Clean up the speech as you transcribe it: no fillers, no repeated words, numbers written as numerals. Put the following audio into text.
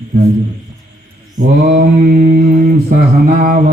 ఓం సహనావ.